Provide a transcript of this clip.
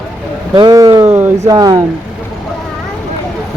ও ঈশান।